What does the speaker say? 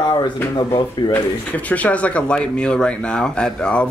Hours and then they'll both be ready. If Trisha has like a light meal right now, I'll